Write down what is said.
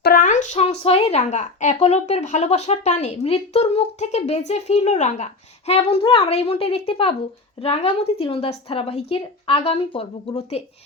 প্রাণ সংশয়ে রাঙা, একলব্যের ভালোবাসার টানে মৃত্যুর মুখ থেকে বেঁচে ফিরল রাঙা। হ্যাঁ বন্ধুরা, আমরা এই মনটাই দেখতে পাবো রাঙামতি তীরন্দাজ ধারাবাহিকের আগামী পর্বগুলোতে।